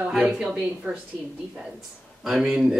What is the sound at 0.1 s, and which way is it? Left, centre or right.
Speech, centre.